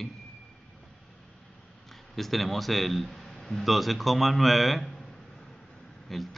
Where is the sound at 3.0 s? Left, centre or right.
Centre.